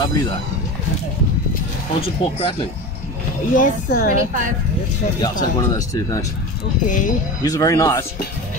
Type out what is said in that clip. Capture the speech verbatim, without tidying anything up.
Lovely though. What's a pork crackling? Yes, sir. twenty-five. Yeah, I'll take one of those two, thanks. Okay. These are very nice.